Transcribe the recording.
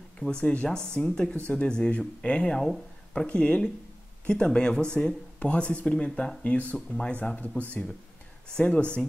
que você já sinta que o seu desejo é real para que ele, que também é você, possa experimentar isso o mais rápido possível. Sendo assim,